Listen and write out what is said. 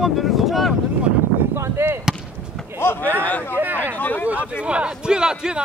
이거 안 돼. 뒤에 나, 뒤에 나.